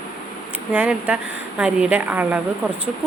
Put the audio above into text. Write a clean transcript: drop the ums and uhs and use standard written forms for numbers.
ഞാനെടുത്ത അരിയുടെ അളവ് കുറച്ച്.